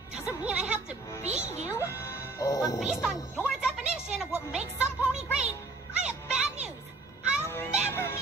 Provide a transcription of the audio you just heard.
Doesn't mean I have to be you. Oh. But based on your definition of what makes somepony great, I have bad news. I'll never be.